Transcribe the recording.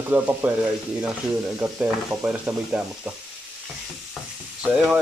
Kyllä paperia ikinä syönyt, enkä tehnyt paperista mitään, mutta se ei.